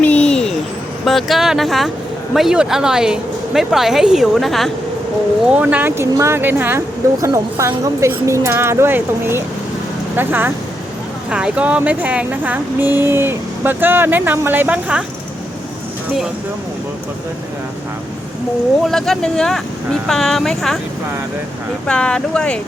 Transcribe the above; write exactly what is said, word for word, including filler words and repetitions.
มี เบอร์เกอร์นะคะ ไม่หยุดอร่อย ไม่ปล่อยให้หิวนะคะ โอ้น่ากินมากเลยนะคะ ดูขนมปังก็มีงาด้วยตรงนี้ นะคะ ขายก็ไม่แพงนะคะ มีเบอร์เกอร์แนะนำอะไรบ้างคะ มี เบอร์เกอร์หมูเบอร์เกอร์เนื้อครับ หมูแล้วก็เนื้อมีปลาไหมคะ มีปลาด้วยครับ มีปลาด้วย